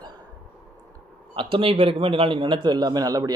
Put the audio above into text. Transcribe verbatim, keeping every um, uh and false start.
அத்தனை பேருக்குமே இந்த நாள் நீங்கள் நினைத்தது எல்லாமே நல்லபடியாக.